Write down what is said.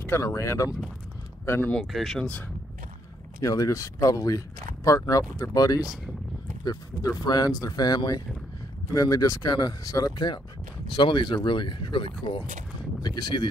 Kind of random locations. You know, they just probably partner up with their buddies, their friends, their family, and then they just kind of set up camp. Some of these are really, really cool. Like you see these.